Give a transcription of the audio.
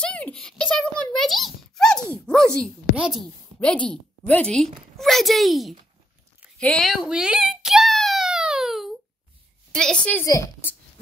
Soon. Is everyone ready? Ready, ready, ready, ready, ready, ready! Here we go! This is it.